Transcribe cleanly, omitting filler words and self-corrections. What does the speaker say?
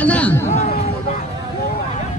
Ra.